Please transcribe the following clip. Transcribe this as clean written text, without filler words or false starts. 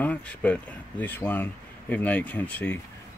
Marks, but this one, even though you can see